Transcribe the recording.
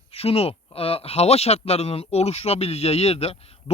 Şunu hava şartlarının oluşturabileceği yerde.